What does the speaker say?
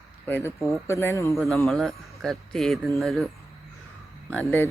അപ്പോൾ ഇത് പൂക്കുന്നതിന് മുമ്പ് നമ്മൾ കട്ട് ചെയ്തുന്നൊരു നല്ലൊരു.